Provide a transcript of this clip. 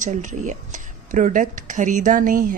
चल रही है, प्रोडक्ट खरीदा नहीं है।